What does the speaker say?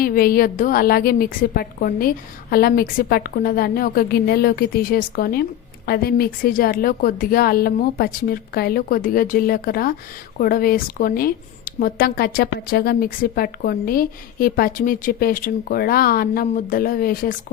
వేయొద్దు, అలాగే మిక్సీ పట్టుకోండి. అలా మిక్సీ పట్టుకున్న దాన్ని ఒక గిన్నెలోకి తీసేసుకొని అదే మిక్సీ జార్లో కొద్దిగా అల్లము, పచ్చిమిరపకాయలు, కొద్దిగా జీలకర్ర కూడా వేసుకొని మొత్తం కచ్చపచ్చగా మిక్సీ పట్టుకోండి. ఈ పచ్చిమిర్చి పేస్ట్ని కూడా ఆ అన్నం ముద్దలో వేసేసుకోండి.